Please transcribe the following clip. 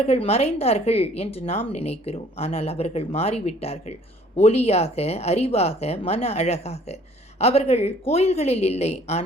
அவர்கள் மறைந்தார்கள் என்று நாம் நினைக்கிறோம். ஆனால் அவர்கள் மாறிவிட்டார்கள். ஒளியாக, அறிவாக, மன அழகாக. அவர்கள் கோயில்களில் இல்லை.